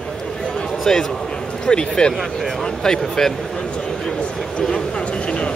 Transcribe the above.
So it's pretty thin, paper thin.